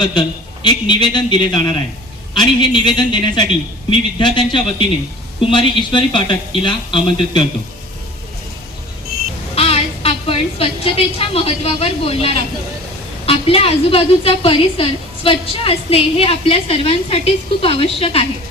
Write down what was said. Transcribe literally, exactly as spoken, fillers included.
बद्दल एक निवेदन दिले जाणार आहे आणि हे निवेदन देण्यासाठी मी विद्यार्थ्यांच्या वतीने कुमारी ईश्वरी पाठक हिला आमंत्रित करतो. आज आपण स्वच्छतेच्या महत्वावर बोलणार आहोत. आपल्या आजूबाजूचा परिसर स्वच्छ असणे हे आपल्या सर्वांसाठीच खूप आवश्यक आहे.